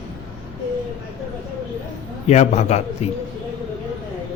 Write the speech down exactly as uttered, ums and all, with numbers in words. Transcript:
या भागातील.